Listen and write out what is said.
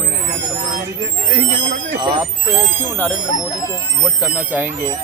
आप क्यों नरेंद्र मोदी को वोट करना चाहेंगे?